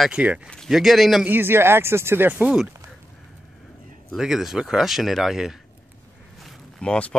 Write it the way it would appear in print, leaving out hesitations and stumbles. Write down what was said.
Back here. You're getting them easier access to their food. Look at this. We're crushing it out here. Moss.